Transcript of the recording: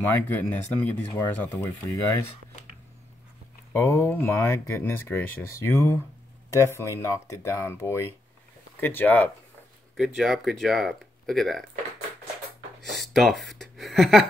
My goodness, let me get these wires out the way for you guys. Oh my goodness gracious. You definitely knocked it down, boy. Good job. Good job, good job. Look at that. Stuffed.